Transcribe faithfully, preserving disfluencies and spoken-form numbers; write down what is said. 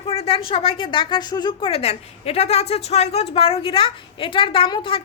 করে দেন, সবাইকে দেখার সুযোগ করে দেন। এটাতে আছে ছয় গজ বারো গিরা, এটার দামও থাকছে।